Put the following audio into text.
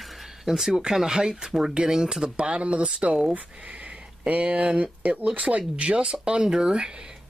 And see what kind of height we're getting to the bottom of the stove. And it looks like just under